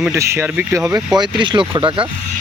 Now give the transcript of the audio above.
Share বিক্রি হবে 35 লক্ষ টাকা।